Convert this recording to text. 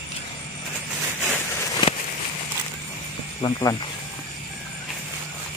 Pelan-pelan.